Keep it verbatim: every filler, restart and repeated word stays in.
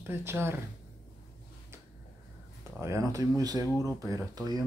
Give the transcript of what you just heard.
Sospechar. Todavía no estoy muy seguro, pero estoy en